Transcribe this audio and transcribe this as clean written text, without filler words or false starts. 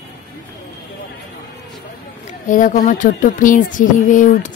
এরকম আমার ছোট্ট প্রিন্স সিঁড়ি বেয়ে উঠছে।